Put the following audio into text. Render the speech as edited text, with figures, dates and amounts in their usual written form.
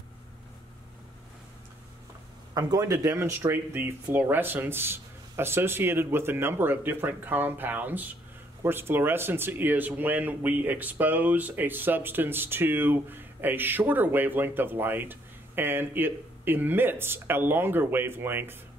I'm going to demonstrate the fluorescence associated with a number of different compounds. Of course, fluorescence is when we expose a substance to a shorter wavelength of light and it emits a longer wavelength.